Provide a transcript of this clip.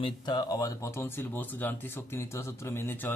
মিথ্যা। অবাধ পতনশীল বস্তু যান্ত্রিক শক্তি নিত্যতা সূত্র মেনে চলে।